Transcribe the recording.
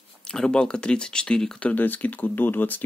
Рыбалка 34, который дает скидку до 20.